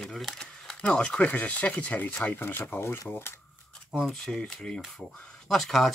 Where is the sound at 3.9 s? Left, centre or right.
Centre.